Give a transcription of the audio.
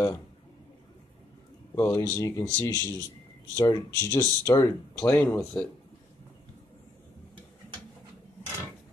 Well, as you can see, she just started playing with it.